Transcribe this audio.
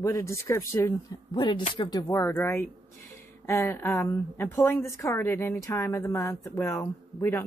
What a description, what a descriptive word, right? And pulling this card at any time of the month, well, we don't